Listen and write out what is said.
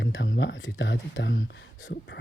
Gandhaṃ va asitātitaṃ.